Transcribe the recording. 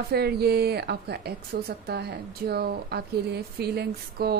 फिर ये आपका एक्स हो सकता है जो आपके लिए फीलिंग्स को।